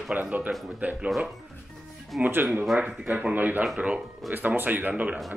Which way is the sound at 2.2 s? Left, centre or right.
Right.